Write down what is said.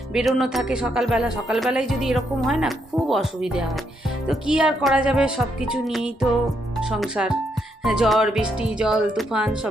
বেরোনো থাকে সকালবেলা, সকালবেলায় যদি এরকম হয় না খুব অসুবিধে হয়। তো কী আর করা যাবে, সব কিছু নিয়েই তো সংসার। হ্যাঁ, ঝড় বৃষ্টি জল তুফান সব।